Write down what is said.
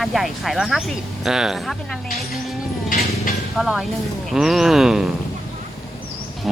อันใหญ่ขาย150 อ่า แต่ถ้าเป็นอันเล็กมินิมินิก็100 อืม